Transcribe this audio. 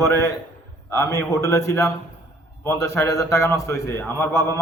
পরে আমি হোটেলে ছিলাম, 50-60 হাজার টাকা নষ্ট হয়েছে। আমার বাবা।